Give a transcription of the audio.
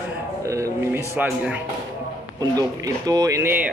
Mimi slug ya. Untuk itu ini.